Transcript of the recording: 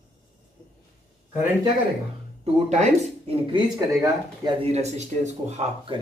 Current क्या करेगा, 2 times increase करेगा यदि रेसिस्टेंस को हाफ करें।